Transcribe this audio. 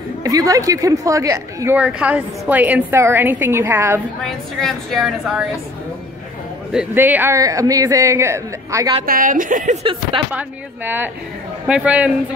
If you'd like, you can plug your cosplay Insta or anything you have. My Instagram's Jaren Azarius. They are amazing. I got them to step on me as Matt. My friends.